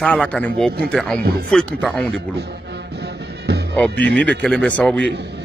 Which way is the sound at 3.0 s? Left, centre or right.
Right.